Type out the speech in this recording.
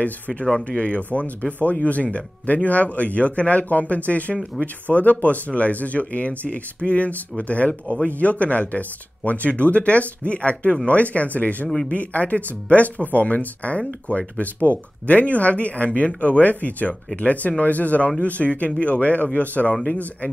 Fitted onto your earphones before using them. Then you have a ear canal compensation, which further personalizes your ANC experience with the help of a ear canal test. Once you do the test, the active noise cancellation will be at its best performance and quite bespoke. Then you have the ambient aware feature. It lets in noises around you so you can be aware of your surroundings and